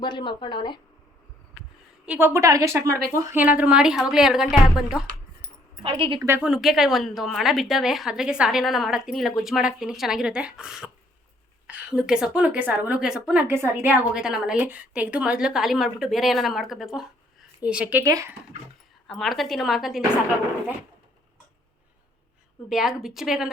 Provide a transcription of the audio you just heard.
ಬರಲಿ, ಮಲ್ಕೊಂಡವನೆ. ಈಗ ಹೋಗ್ಬಿಟ್ಟು ಅಡುಗೆ ಸ್ಟಾರ್ಟ್ ಮಾಡಬೇಕು. ಏನಾದರೂ ಮಾಡಿ. ಆವಾಗಲೇ 2 ಗಂಟೆ ಆಗಿ ಬಂತು. ಅಡುಗೆಗೆ ಇಕ್ಬೇಕು. ನುಗ್ಗೆಕಾಯಿ ಒಂದು ಮಣ ಬಿದ್ದವೆ, ಅದ್ರಾಗೆ ಸಾರೇನಾನ ಮಾಡಾಕ್ತೀನಿ, ಇಲ್ಲ ಗೊಜ್ಜು ಮಾಡಾಕ್ತೀನಿ, ಚೆನ್ನಾಗಿರುತ್ತೆ. ನುಗ್ಗೆ ಸೊಪ್ಪು ನುಗ್ಗೆ ಸಾರು, ನುಗ್ಗೆ ಸೊಪ್ಪು ನುಗ್ಗೆ ಸಾರು, ಇದೇ ಆಗೋಗೈತೆ ನಮ್ಮ ಮನೇಲಿ. ತೆಗೆದು ಮೊದಲು ಖಾಲಿ ಮಾಡಿಬಿಟ್ಟು ಬೇರೆ ಏನಾನ ಮಾಡ್ಕೋಬೇಕು. ಈ ಶೆಕೆಗೆ ಮಾಡ್ಕೊಂತೀನಿ ಮಾಡ್ಕೊಂತೀನಿ ಸಾಕಾಗೋಗ್ತದೆ. ಬ್ಯಾಗ್ ಬಿಚ್ಚಬೇಕಂದ್ರೆ.